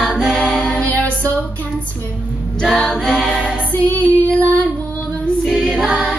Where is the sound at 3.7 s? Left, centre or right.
Left.